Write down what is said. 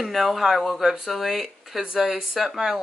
Know how I woke up so late? Because I set my